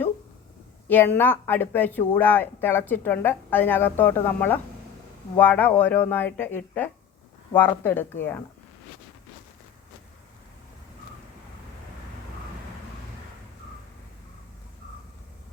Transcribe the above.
എണ്ണ അടുപ്പേ ചൂടായി തിളച്ചിട്ടുണ്ട്. അതിനകത്തോട്ട് നമ്മൾ വട ഓരോന്നായിട്ട് ഇട്ട് വറുത്തെടുക്കുകയാണ്.